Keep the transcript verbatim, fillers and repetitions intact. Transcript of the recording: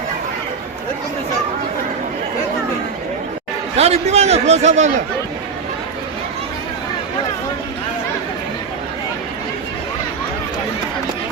Sir இப்படி வாங்க, க்ளோஸாக வாங்க.